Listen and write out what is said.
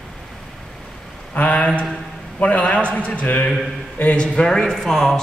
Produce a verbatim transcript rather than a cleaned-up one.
And what it allows me to do is very fast.